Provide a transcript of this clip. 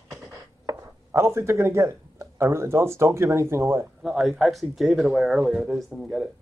I don't think they're going to get it. I really don't give anything away. No, I actually gave it away earlier. They just didn't get it.